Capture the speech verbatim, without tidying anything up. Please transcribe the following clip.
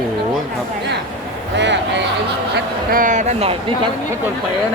ครับ เนี่ยแต่ไอ้ไอ้ถ้านั่นหน่อยนี่ชัดชัดคนเป๋.